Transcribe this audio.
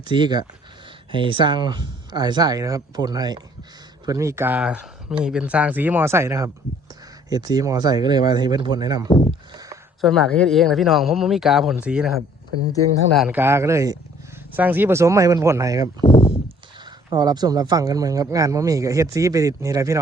สีก็ ให้สร้างอ้ายไส้นะครับพ่นให้ เพิ่นมีกา มีเป็นสร้างสีมอไซค์นะครับ เฮ็ดสีมอไซค์ก็เลยว่าให้เพิ่นพ่นให้นำ ส่วนมากก็เฮ็ดเองนะพี่น้องผมบ่มีกาพ่นสีนะครับเพิ่นจึงทางด้านกาก็เลย สร้างสีผสมมาให้เพิ่นพ่นให้ครับ รอรับชมรับฟังกันเหมือนครับงานบ่มีก็เฮ็ดสีไปนี่แหละพี่น้อง